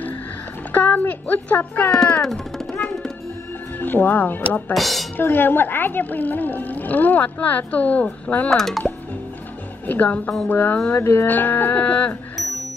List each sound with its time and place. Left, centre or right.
0.7 s speech: left
1.9 s speech: centre
2.2 s music: centre
3.8 s speech: left
4.7 s speech: centre
5.1 s speech: left
8.5 s speech: centre
9.8 s speech: left
11.0 s speech: left